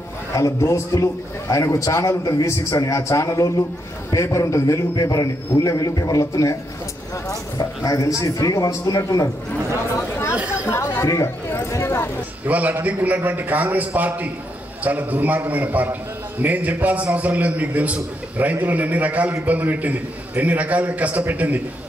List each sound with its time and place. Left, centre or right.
0.3 s a man's voice: left
10.7 s chatter: left
11.5 s vehicle: left
12.4 s a man's voice: right